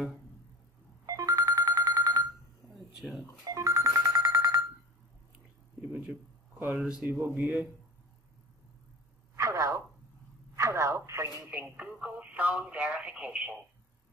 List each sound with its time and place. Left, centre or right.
1.0 s telephone bell ringing: right
3.0 s telephone dialing: centre
3.4 s a sound: right
6.6 s speech: centre
7.1 s speech: right
9.4 s a sound: right
10.5 s telephone: right
11.4 s radio: right